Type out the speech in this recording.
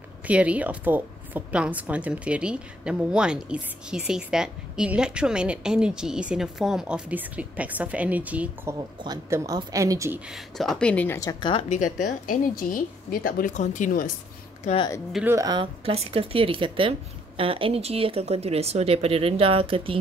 Theory of for Planck's quantum theory. Number one is he says that electromagnetic energy is in a form of discrete packs of energy called quantum of energy. So apa yang dia nak cakap, dia kata energy dia tak boleh continuous. Dulu classical theory kata energy akan continuous. So daripada rendah ke tinggi.